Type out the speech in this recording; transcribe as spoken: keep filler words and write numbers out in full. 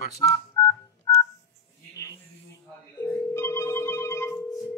Person.